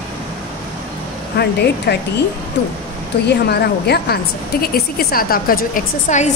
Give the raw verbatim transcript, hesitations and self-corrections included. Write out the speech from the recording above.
hundred thirty two. तो ये हमारा हो गया आंसर, ठीक है। इसी के साथ आपका जो एक्सरसाइज।